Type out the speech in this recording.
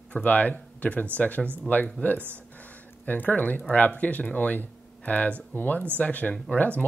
provide different sections like this. And currently, our application only has one section, or has